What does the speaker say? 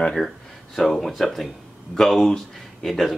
Right here. So when something goes, it doesn't.